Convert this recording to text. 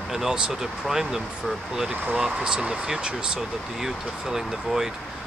And also to prime them for political office in the future so that the youth are filling the void.